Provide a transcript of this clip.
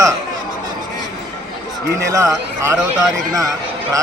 ఈ నెల 6వ తారీఖున.